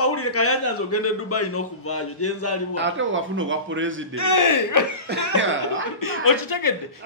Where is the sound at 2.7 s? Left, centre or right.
Right.